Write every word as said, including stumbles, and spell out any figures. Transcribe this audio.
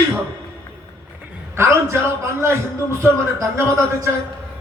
হবে। কারণ যারা বাংলায় হিন্দু মুসলমানের দাঙ্গা বাঁধাতে চায়।